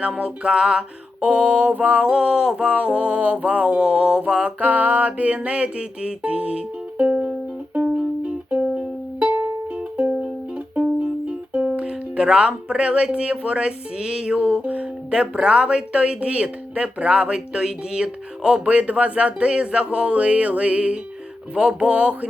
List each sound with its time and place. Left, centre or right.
0.2 s speech: right
1.2 s speech: right
2.2 s a sound: centre
2.6 s speech: right
4.6 s music: right
11.7 s speech: right
14.3 s speech: right
18.6 s speech: right